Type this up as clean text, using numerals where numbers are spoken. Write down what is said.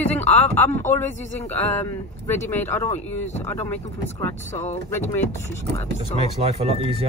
I'm always using ready-made. I don't make them from scratch, so ready-made shish kebabs. Just makes life a lot easier.